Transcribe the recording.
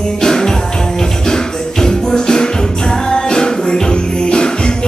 In your eyes that you were getting tired of waiting. You.